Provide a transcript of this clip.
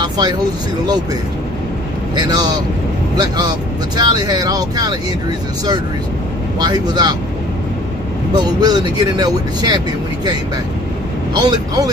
Fighting Josesito Lopez. And Vitali had all kind of injuries and surgeries while he was out, but was willing to get in there with the champion when he came back. Only